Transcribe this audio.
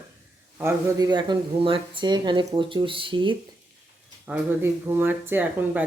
অর্ঘ্যদীপ এখন ঘুমাচ্ছে, এখানে প্রচুর শীত। অর্ঘ্যদীপ ঘুমাচ্ছে এখন।